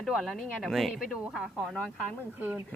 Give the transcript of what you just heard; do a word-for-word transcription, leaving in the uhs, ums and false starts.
ด่วนแล้วนี่ไง เดี๋ยวพรุ่งนี้ไปดูค่ะ ขอนอนค้างหนึ่งคืน